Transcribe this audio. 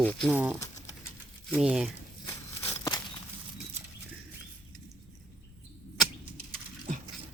กหน่อ แม่